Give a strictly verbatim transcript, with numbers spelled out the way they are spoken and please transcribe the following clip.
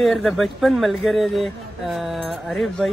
ډېر د بچپن ملګری دی عارف بھائی.